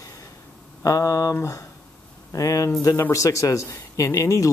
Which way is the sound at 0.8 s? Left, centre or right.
Left.